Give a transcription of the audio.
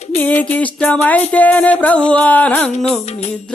నీకిష్టమైతేనే ప్రభువా నన్ను నిద్ర.